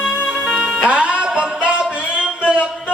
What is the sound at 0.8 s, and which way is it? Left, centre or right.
Music, right.